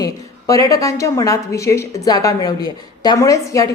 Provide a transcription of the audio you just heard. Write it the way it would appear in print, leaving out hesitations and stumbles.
पर्यटकांच्या मनात विशेष जागा मिळवली आहे. त्यामुळेच या.